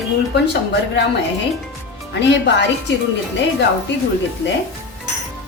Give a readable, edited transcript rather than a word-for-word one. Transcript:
गूळ पण 100 ग्राम आहे आणि हे बारीक चिरून घेतले, हे गावठी गूळ घेतले.